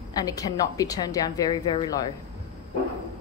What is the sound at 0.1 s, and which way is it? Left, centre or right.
A woman's voice, centre.